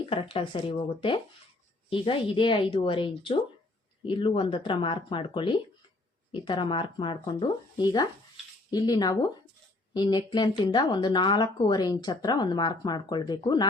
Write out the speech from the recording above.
ಕರೆಕ್ಟಾಗಿ ಸರಿ ಹೋಗುತ್ತೆ. ಈಗ ಇದೇ 5.5 ಇಂಚು ಇಲ್ಲೂ ಒಂದು ಹತ್ರ ಮಾರ್ಕ್ ಮಾಡ್ಕೊಳ್ಳಿ. ಈ ಥರ ಮಾರ್ಕ್ ಮಾಡಿಕೊಂಡು ಈಗ ಇಲ್ಲಿ ನಾವು ಈ ನೆಕ್ ಲೆಂತಿಂದ ಒಂದು 4.5 ಇಂಚ್ ಹತ್ರ ಒಂದು ಮಾರ್ಕ್ ಮಾಡ್ಕೊಳ್ಬೇಕು.